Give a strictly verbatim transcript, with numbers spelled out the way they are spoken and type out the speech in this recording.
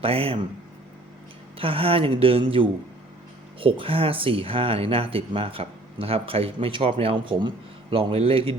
แต้ม ถ้า ห้า ยังเดินอยู่ หก ห้า สี่ ห้าในน่าติดมากครับนะครับ ใครไม่ชอบแนวของผมลองเล่นเลขที่